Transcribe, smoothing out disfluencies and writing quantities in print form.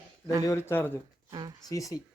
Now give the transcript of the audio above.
Delivery charge. CC.